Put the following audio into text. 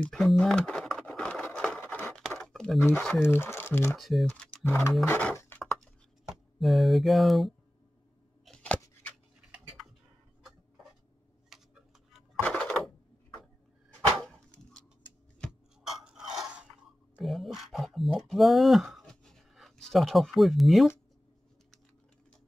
Pin there. Put the Mewtwo, Mewtwo, and Mew. There we go. Yeah, let's pop them up there. Start off with Mew.